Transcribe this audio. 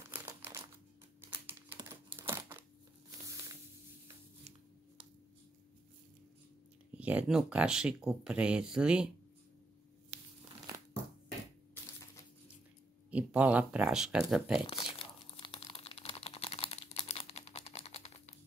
Jednu kašiku prezli i pola praška za pecivo.